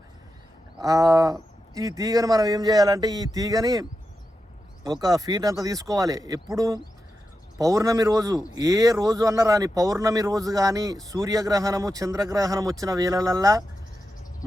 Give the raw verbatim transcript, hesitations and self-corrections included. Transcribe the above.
ఈ తీగని మనం ఏం చేయాలంటే ఈ తీగని ఒక ఫీట్ అంత తీసుకోవాలి. ఎప్పుడు పౌర్ణమి రోజు, ఏ రోజు అన్న రాని పౌర్ణమి రోజు కానీ సూర్యగ్రహణము చంద్రగ్రహణం వచ్చిన వేళలల్లా.